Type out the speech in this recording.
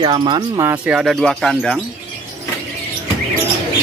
Aman, masih ada dua kandang.